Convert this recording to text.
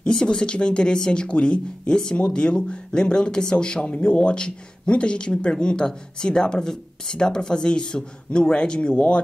E se você tiver interesse em adquirir esse modelo, lembrando que esse é o Xiaomi Mi Watch, muita gente me pergunta se dá para fazer isso no Redmi Watch.